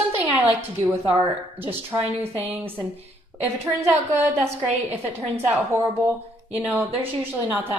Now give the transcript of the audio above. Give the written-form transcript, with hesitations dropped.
Something I like to do with art, just try new things, and if it turns out good, that's great. If it turns out horrible, you know, there's usually not that